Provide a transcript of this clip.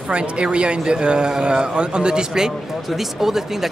Different area in the on the display. So this all the thing that